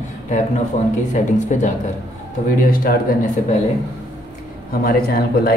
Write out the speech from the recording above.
Techno phone की settings पे जाकर। तो वीडियो स्टार्ट करने से पहले हमारे चैनल को लाइक।